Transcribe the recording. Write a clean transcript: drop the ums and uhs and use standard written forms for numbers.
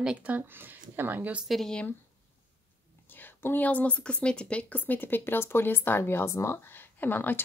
Örnekten hemen göstereyim. Bunun yazması Kısmet İpek. Kısmet İpek biraz polyester bir yazma. Hemen aç.